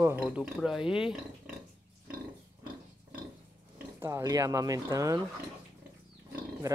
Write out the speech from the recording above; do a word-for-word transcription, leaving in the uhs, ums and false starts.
Rodou por aí. Tá ali amamentando.